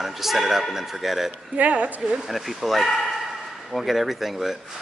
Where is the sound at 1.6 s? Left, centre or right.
Right.